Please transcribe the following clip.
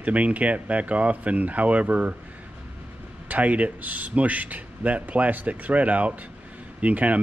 The main cap back off, and however tight it smushed that plastic thread out, you can kind of